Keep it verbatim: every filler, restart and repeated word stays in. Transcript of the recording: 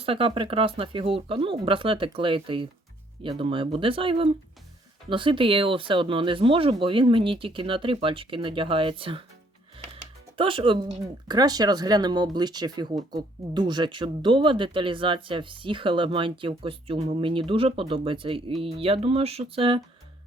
Така прекрасна фігурка. Ну, браслетик клеїти, я думаю, буде зайвим. Носити я його все одно не зможу, бо він мені тільки на три пальчики надягається. Тож, краще розглянемо ближче фігурку. Дуже чудова деталізація всіх елементів костюму. Мені дуже подобається. І я думаю, що це.